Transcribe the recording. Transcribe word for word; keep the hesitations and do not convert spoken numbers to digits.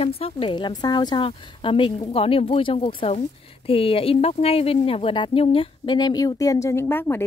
Chăm sóc để làm sao cho mình cũng có niềm vui trong cuộc sống thì inbox ngay bên nhà vườn Đạt Nhung nhé. Bên em ưu tiên cho những bác mà đến.